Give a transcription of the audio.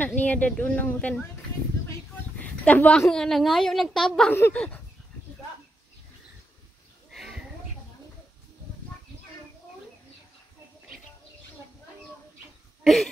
Niya dadunong kan. Tabang nangayo nagtabang.